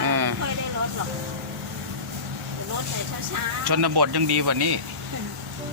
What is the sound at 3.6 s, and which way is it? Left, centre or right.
Speech, right.